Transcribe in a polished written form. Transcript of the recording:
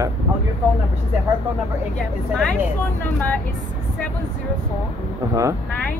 Oh, your phone number. She said her phone number instead of his. My phone number is 704 9.